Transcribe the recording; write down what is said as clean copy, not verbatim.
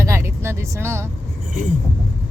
गाडीतनं दिसणं.